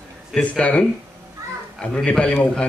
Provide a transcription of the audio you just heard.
त्यसकारण हाम्रो नेपालीमा उखान।